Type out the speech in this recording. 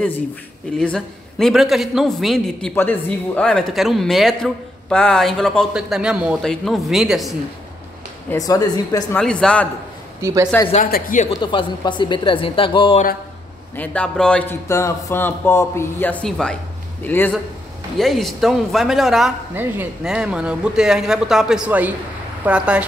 Adesivos, beleza? Lembrando que a gente não vende tipo adesivo. Ah, mas eu quero um metro para envelopar o tanque da minha moto. A gente não vende assim. É só adesivo personalizado. Tipo essas artes aqui, é que eu tô fazendo para CB300 agora, né? Da Bros, Titan, Fan, Pop e assim vai, beleza? E é isso. Então vai melhorar, né, gente? Né, mano? A gente vai botar uma pessoa aí para estar.